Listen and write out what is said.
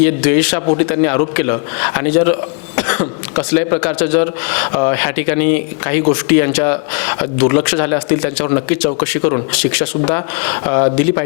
हे द्वेषापोटी त्यांनी आरोप केलं आणि जर कसल्याही प्रकारचं जर ह्या ठिकाणी काही गोष्टी यांच्या दुर्लक्ष झाल्या असतील, त्यांच्यावर नक्कीच चौकशी करून शिक्षासुद्धा दिली पाहिजे.